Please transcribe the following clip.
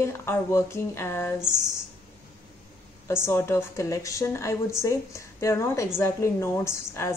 Are working as a sort of collection, I would say. They are not exactly notes as